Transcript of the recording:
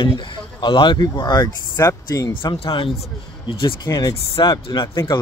And a lot of people are accepting. Sometimes you just can't accept. And I think a